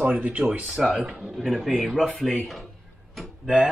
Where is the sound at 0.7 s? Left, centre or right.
Centre.